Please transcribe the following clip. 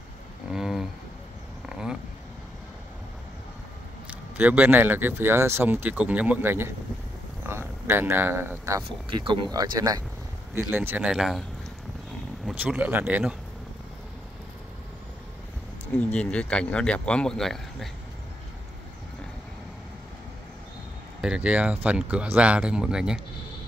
Đó. Phía bên này là cái phía sông Kỳ Cùng nhé mọi người nhé. Đó, đền Tà Phụ Kỳ Cùng ở trên này. Đi lên trên này là một chút nữa là đến rồi. Nhìn cái cảnh nó đẹp quá mọi người ạ. Đây. Đây là cái phần cửa ra đây mọi người nhé.